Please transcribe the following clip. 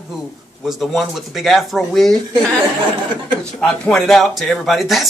Who was the one with the big afro wig, which I pointed out to everybody, that's